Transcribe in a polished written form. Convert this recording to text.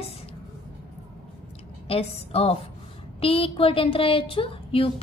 S of t equal to ఎంత రాయొచ్చు? You.